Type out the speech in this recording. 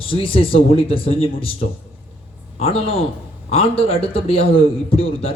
சுவிசேஷ ஊழியத்தை செஞ்சு முடிச்சிட்டோம். ஆனாலும் ஆண்டவர் அடுத்தபடியாக இப்படி ஒரு